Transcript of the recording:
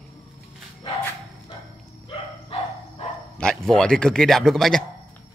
Đấy, vỏ thì cực kỳ đẹp luôn các bác nhé.